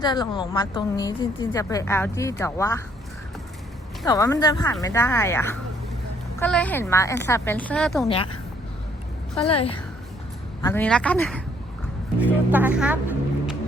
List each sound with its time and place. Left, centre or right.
0.0 s a woman's voice: centre
4.0 s a woman's voice: centre
8.0 s a woman's voice: centre
9.5 s a woman's voice: centre